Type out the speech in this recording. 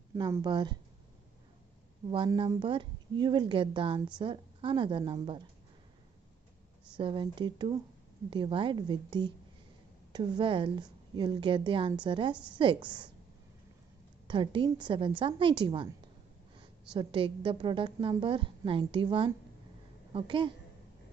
Number one number, you will get the answer another number. 72 divide with the 12, you will get the answer as 6. 13 sevens are 91. So take the product number 91. Okay.